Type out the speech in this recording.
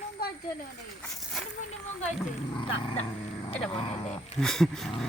എന്റെ മോനല്ലേ.